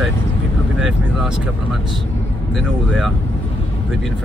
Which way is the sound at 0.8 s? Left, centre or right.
Centre.